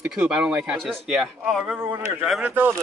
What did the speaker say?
The coupe. I don't like hatches. Yeah. Oh, I remember when we were driving it though?